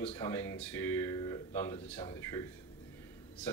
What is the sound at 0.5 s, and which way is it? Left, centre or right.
Speech, centre.